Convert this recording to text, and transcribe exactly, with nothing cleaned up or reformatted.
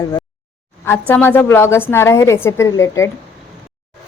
आजचा माझा ब्लॉग असणार आहे रेसिपी रिलेटेड.